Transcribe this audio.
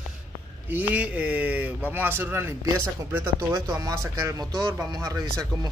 Y vamos a hacer una limpieza completa de todo esto. Vamos a sacar el motor, vamos a revisar cómo